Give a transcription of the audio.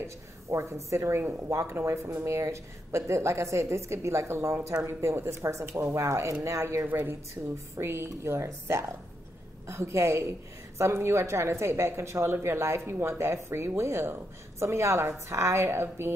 Or considering walking away from the marriage. But like I said, this could be like a long term. You've been with this person for a while and now you're ready to free yourself. Okay. Some of you are trying to take back control of your life. You want that free will. Some of y'all are tired of being